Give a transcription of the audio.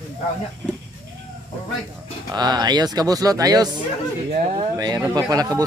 Alright. Ah, ayos kabuslot, ayos. Mayroon pa pala.